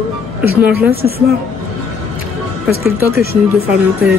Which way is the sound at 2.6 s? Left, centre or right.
Centre.